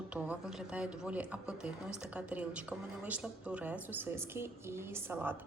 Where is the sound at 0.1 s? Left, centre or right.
Centre.